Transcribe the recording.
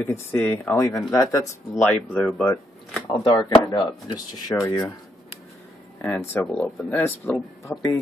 You can see, I'll even, that's light blue, but I'll darken it up just to show you. And so we'll open this little puppy.